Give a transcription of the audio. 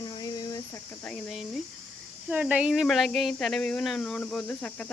ನೋಡಿ, ವ್ಯೂ ಸಖತ್ತಾಗಿದೆ ಇಲ್ಲಿ. ಸೊ ಡೈಲಿ ಬೆಳಗ್ಗೆ ಈ ಥರ ವ್ಯೂ ನಾವು ನೋಡ್ಬೋದು, ಸಖತ್.